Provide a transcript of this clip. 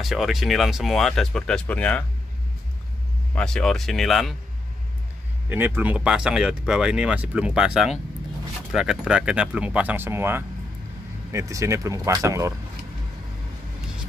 Masih orisinilan semua dashboard-dashboardnya, masih orisinilan. Ini belum kepasang ya, di bawah ini masih belum kepasang, bracket-bracketnya belum kepasang semua. Ini di sini belum kepasang lur.